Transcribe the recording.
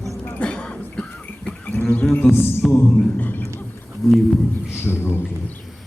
Реве та стогне Дніпр широкий.